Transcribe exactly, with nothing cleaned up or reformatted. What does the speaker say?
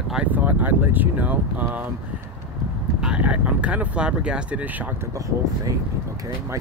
I thought I'd let you know. Um, I, I, I'm kind of flabbergasted and shocked at the whole thing, okay? My